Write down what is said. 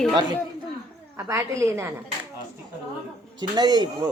ఆ బాటిల్ నాన్న. చిన్నది.